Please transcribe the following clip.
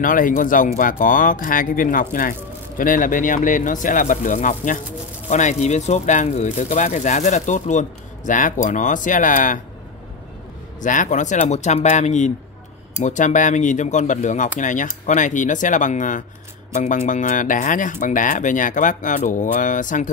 Nó là hình con rồng và có hai cái viên ngọc như này, cho nên là bên em lên nó sẽ là bật lửa ngọc nhá. Con này thì bên shop đang gửi tới các bác cái giá rất là tốt luôn. Giá của nó sẽ là 130.000. 130.000 cho một con bật lửa ngọc như này nhá. Con này thì nó sẽ là bằng đá nhá, bằng đá. Về nhà các bác đổ xăng.